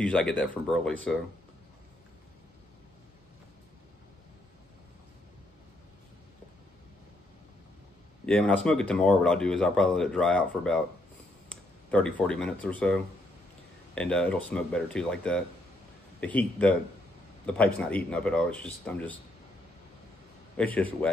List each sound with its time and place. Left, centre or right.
0.0 s speech: centre
8.3 s speech: centre
20.5 s speech: centre